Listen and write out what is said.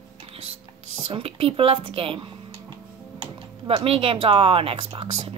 Some people left the game. But mini games are on Xbox.